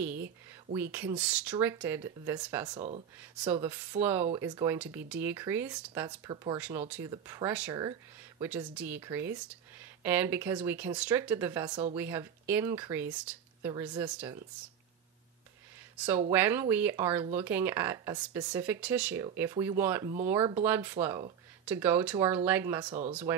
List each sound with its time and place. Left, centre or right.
0.9 s speech: centre
16.3 s speech: centre